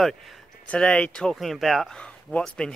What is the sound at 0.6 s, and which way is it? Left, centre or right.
Speech, left.